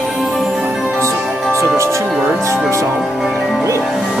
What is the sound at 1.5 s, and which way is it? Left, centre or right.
Music, right.